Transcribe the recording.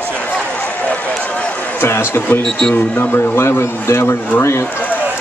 Pass completed to number 11, Devin Grant.